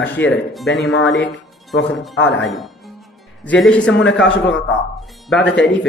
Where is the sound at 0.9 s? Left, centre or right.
Left.